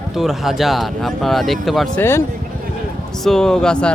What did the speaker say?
70,000 আপনারা দেখতে পাচ্ছেন চৌগাছার।